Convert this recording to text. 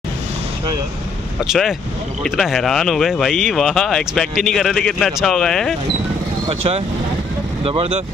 अच्छा है, इतना हैरान हो गए भाई, वाह, एक्सपेक्ट ही नहीं कर रहे थे कि इतना अच्छा होगा। है अच्छा है, ज़बरदस्त।